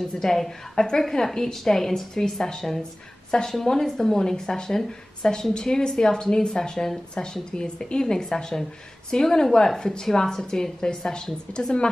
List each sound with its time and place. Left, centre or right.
0.2 s a woman's voice: centre